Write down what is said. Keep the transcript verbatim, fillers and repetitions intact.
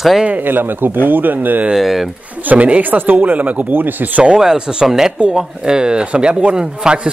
Eller man kunne bruge den øh, som en ekstra stol, eller man kunne bruge den i sit soveværelse som natbord, øh, som jeg bruger den faktisk.